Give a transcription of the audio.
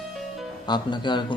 আপনাকে আর কোনো।